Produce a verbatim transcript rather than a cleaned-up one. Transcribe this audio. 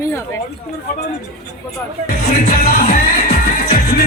হবে।